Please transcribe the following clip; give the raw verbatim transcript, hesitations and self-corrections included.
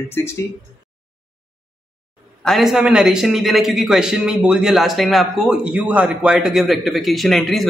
Sixty. And इसमें हमें narration नहीं देना क्योंकि क्वेश्चन में ही बोल दिया लास्ट लाइन में आपको, you are required to give rectification entries.